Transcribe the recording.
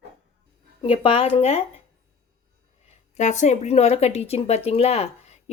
இங்கே பாருங்கள், ரசம் எப்படி நுர கட்டிக்கிச்சின்னு பார்த்தீங்களா?